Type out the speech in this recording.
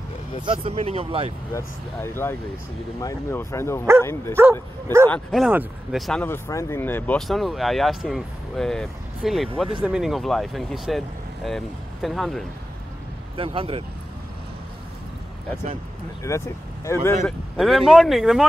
That's the meaning of life. I like this. You remind me of a friend of mine, the son of a friend in Boston. I asked him, Philip, what is the meaning of life? And he said, 1000. 1000. That's it. That's it. And then the morning.